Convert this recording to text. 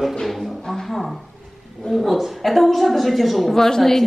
Ага. Вот. Это уже даже тяжело. Важные.